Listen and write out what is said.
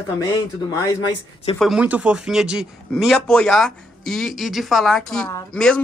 Também, tudo mais, mas você foi muito fofinha de me apoiar e de falar que mesmo.